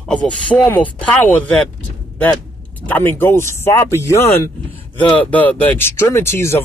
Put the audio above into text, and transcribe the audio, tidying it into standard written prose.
of a form of power that I mean goes far beyond the extremities of